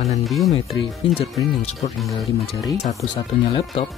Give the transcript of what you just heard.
Biometri fingerprint yang support hingga 5 jari, satu-satunya laptop.